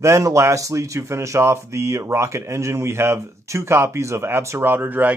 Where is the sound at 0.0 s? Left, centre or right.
Right.